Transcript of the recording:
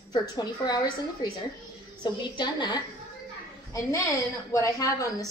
for 24 hours in the freezer. So we've done that. And then what I have on the